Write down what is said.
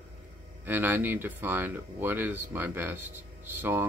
And I need to find what is my best song.